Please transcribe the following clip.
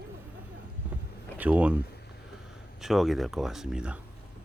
좋은 추억이 될 것 같습니다.